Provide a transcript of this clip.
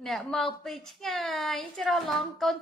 អ្នកមកពីឆ្ងាយច្រឡំកូន។